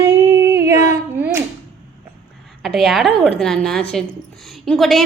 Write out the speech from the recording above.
అటు ఏడవకూడదు నాన్న. ఇంకోటి.